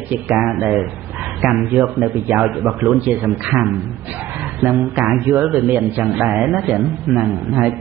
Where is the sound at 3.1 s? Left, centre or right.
Right.